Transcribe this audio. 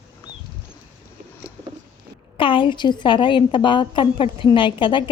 కాయలు చూసారా ఎంత బాగా కనపడుతున్నాయి కదా.